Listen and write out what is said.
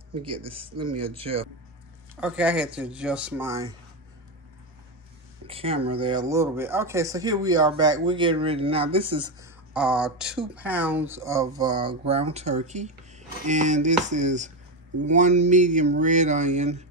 Let me get this, let me adjust. Okay, I had to adjust my camera there a little bit. Okay, so here we are back. We're getting ready now. This is 2 pounds of ground turkey, and this is 1 medium red onion.